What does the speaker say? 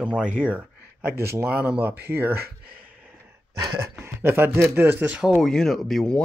Them right here. I can just line them up here. And if I did this, this whole unit would be